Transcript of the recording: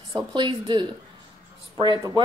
So please do spread the word.